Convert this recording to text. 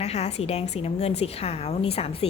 นะคะ สีแดง สีน้ำเงิน สีขาว มี3สี